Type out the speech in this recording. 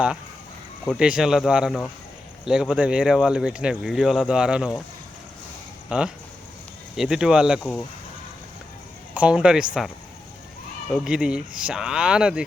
కొటేషన్ల ద్వారానో లేకపోతే వేరే వాళ్ళు పెట్టిన వీడియోల ద్వారానో ఎదుటి వాళ్ళకు కౌంటర్ ఇస్తారు. ఇది చాలా.